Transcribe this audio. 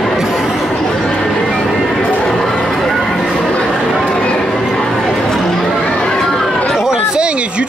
What I'm saying is you